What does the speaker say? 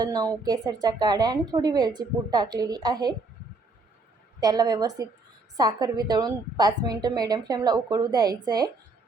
9 केसरच्या काड्या आणि थोडी वेलची पूड टाकलेली आहे. त्याला व्यवस्थित साखर वितळून 5 मिनटं मिडियम फ्लेमला उकळू द्यायचं आहे.